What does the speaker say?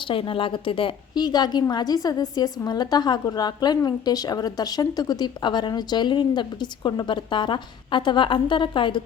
ಎನ್ನಲಾಗುತ್ತಿದೆ. ಹೀಗಾಗಿ ಮಾಜಿ ಸದಸ್ಯೆ ಸುಮಲತಾ ಹಾಗೂ ರಾಕ್ಲೈನ್ ವೆಂಕಟೇಶ್ ಅವರು ದರ್ಶನ್ ತೂಗುದೀಪ್ ಅವರನ್ನು ಜೈಲಿನಿಂದ ಬಿಡಿಸಿಕೊಂಡು ಬರ್ತಾರಾ ಅಥವಾ ಅಂತರ ಕಾಯ್ದು.